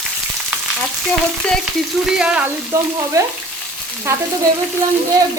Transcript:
আজকে হচ্ছে খিচুড়ি আর আলুর দম হবে। সাথে তো ভেবেছিলাম যে।